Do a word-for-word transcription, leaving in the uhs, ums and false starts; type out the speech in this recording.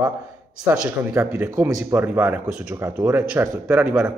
Sta cercando di capire come si può arrivare a questo giocatore. Certo, per arrivare a